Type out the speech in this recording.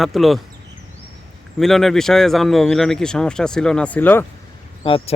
হাত তুলো। মিলনের বিষয়ে জানবো, মিলনে কি সমস্যা ছিল না ছিল। আচ্ছা।